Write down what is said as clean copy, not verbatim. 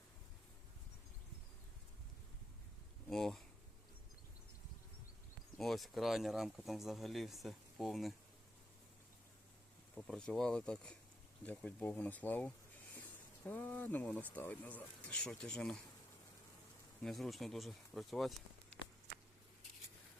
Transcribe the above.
О. Ось крайня рамка, там взагалі все повне. Попрацювали так, дякувати Богу на славу. А, не можна ставити назад. Ти що, тяжина. Незручно дуже працювати.